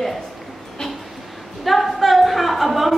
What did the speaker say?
Yes. Doctor, how about